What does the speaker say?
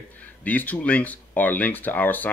These two links are links to our